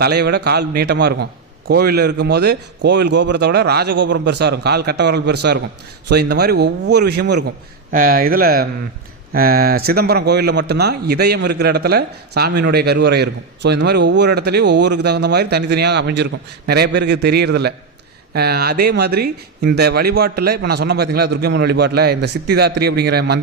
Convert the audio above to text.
தலையை விட கால் நீட்டமாக இருக்கும். கோவிலில் இருக்கும்போது கோவில் கோபுரத்தை விட ராஜகோபுரம் பெருசாக இருக்கும், கால் கட்டவரல் பெருசாக இருக்கும். ஸோ இந்த மாதிரி ஒவ்வொரு விஷயமும் இருக்கும். இதில் சிதம்பரம் கோவிலில் மட்டும்தான் இதயம் இருக்கிற இடத்துல சாமியினுடைய கருவறை இருக்கும். ஸோ இந்த மாதிரி ஒவ்வொரு இடத்துலையும் ஒவ்வொருக்கு தகுந்த மாதிரி தனித்தனியாக அமைஞ்சிருக்கும். நிறைய பேருக்கு தெரியறதில்ல. அதே மாதிரி இந்த வழிபாட்டில் இப்போ நான் சொன்ன பார்த்தீங்களா, துர்க்கையம்மன் வழிபாட்டில் இந்த சித்திதாத்திரி அப்படிங்கிற